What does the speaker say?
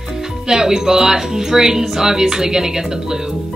that we bought. And Braden's obviously gonna get the blue.